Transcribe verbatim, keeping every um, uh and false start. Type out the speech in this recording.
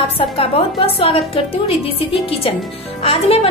आप सबका बहुत बहुत स्वागत करती हूँ रिद्धि सिद्धि किचन में। आज मैं।